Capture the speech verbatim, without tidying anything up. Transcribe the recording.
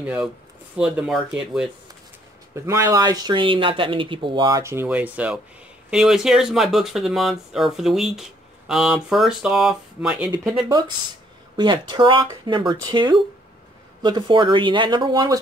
You know, flood the market with, with my live stream. Not that many people watch anyway, so. Anyways, here's my books for the month, or for the week. Um, first off, my independent books. We have Turok number two. Looking forward to reading that. Number one was